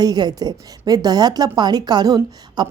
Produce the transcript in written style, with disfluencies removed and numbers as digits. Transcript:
घ्यायचं आहे, म्हणजे दह्यातलं पाणी काढून.